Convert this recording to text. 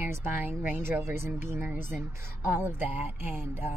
Buying Range Rovers and Beamers and all of that, and